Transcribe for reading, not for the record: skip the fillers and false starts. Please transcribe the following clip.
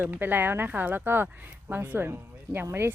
ริมไปแล้วนะคะ แล้วก็บางส่วนยังไม่ได้